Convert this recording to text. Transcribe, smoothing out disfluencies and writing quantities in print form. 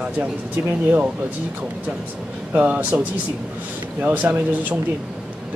这样子，这边也有耳机孔这样子，手机型，然后下面就是充电。